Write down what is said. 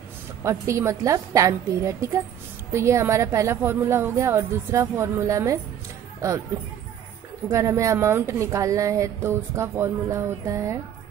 और टी मतलब time period, ठीक है। तो ये हमारा पहला फॉर्मूला हो गया। और दूसरा फॉर्मूला में अगर हमें अमाउंट निकालना है तो उसका फॉर्मूला होता है।